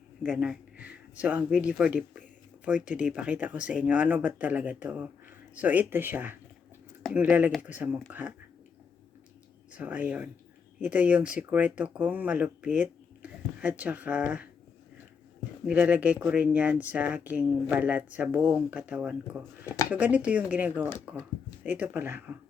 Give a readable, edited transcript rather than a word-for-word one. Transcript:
Ganon. So, ang video for today, pakita ko sa inyo, ano ba talaga to. So, ito siya. Yung ilalagay ko sa mukha. So, ayun. Ito yung sikreto kong malupit. At saka, nilalagay ko rin yan sa aking balat, sa buong katawan ko. So, ganito yung ginagawa ko. So, ito pala, oh.